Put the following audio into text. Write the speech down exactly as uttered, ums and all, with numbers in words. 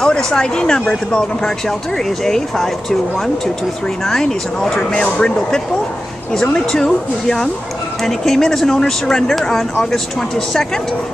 Otis I D number at the Baldwin Park Shelter is A five two one two two three nine. He's an altered male brindle pit bull. He's only two, he's young, and he came in as an owner surrender on August twenty-second.